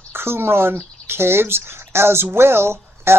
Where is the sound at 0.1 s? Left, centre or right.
Right.